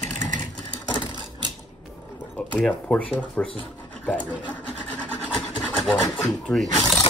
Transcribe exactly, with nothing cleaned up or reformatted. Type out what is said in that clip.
We have Porsche versus Batman. One, two, three.